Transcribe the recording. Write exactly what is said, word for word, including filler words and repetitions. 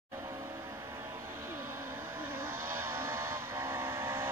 (no speech)